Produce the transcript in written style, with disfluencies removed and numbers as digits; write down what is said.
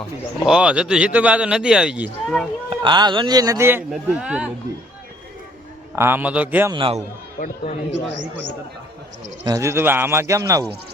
ઓ જતું જીતુભાઈ, તો નદી આવી ગઈ. હા, જોનજી નદી. નદી છે, નદી. આમાં તો કેમ નાવું? હજી તો આમાં કેમ નાવું?